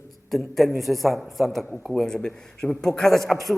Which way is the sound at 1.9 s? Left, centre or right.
Centre.